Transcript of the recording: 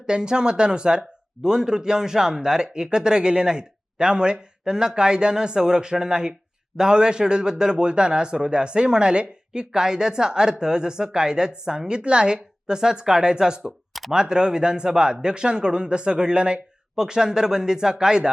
त्यांच्या मतानुसार 2/3 आमदार एकत्र गेले नाहीत, त्यामुळे त्यांना कायद्यानं संरक्षण नाही. 10व्या शेड्यूलबद्दल बोलताना सरोदे असंही म्हणाले की कायद्याचा अर्थ जसं कायद्यात सांगितलं आहे तसाच काढायचा असतो. मात्र विधानसभा अध्यक्षांकडून तसं घडलं नाही. पक्षांतर बंदीचा कायदा.